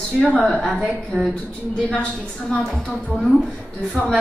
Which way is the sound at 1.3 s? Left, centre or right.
Centre.